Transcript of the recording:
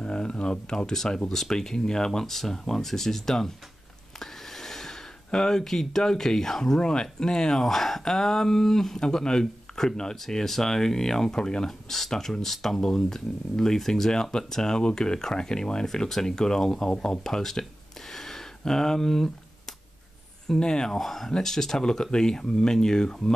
And I'll disable the speaking once this is done. Okie dokie. Right, now, I've got no crib notes here, so yeah, I'm probably going to stutter and stumble and leave things out, but we'll give it a crack anyway, and if it looks any good, I'll post it. Now, let's just have a look at the menu.